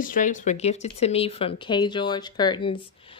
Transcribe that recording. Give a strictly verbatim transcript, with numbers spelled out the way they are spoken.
These drapes were gifted to me from K. George Curtains.